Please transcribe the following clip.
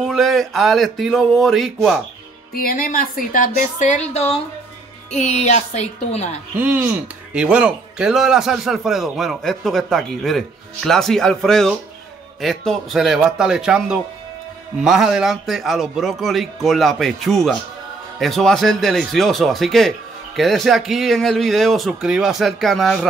Al estilo boricua. Tiene masitas de cerdo y aceituna. Y bueno, ¿qué es lo de la salsa Alfredo? Bueno, esto que está aquí, mire, Classic Alfredo. Esto se le va a estar echando más adelante a los brócolis con la pechuga. Eso va a ser delicioso. Así que quédese aquí en el video, suscríbase al canal.